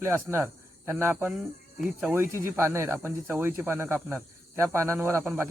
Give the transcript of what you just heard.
असणार त्यांना आपण ही चवळीची जी पानं आहेत, आपण जी चवळीची पानं कापणार त्या पानांवर आपण बाकी.